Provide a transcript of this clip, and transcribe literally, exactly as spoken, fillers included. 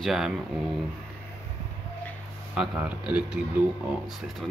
Widziałem u Akar Electric Blue, o, z tej strony.